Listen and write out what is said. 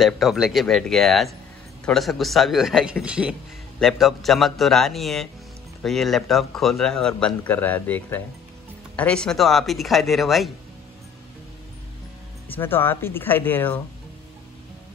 Laptop लेके बैठ गया है आज। थोड़ा सा गुस्सा भी हो रहा है क्योंकि लैपटॉप चमक तो रहा नहीं है, तो ये लैपटॉप खोल रहा है और बंद कर रहा है, देख रहा है। अरे इसमें तो आप ही दिखाई दे रहे हो भाई, इसमें तो आप ही दिखाई दे रहे हो।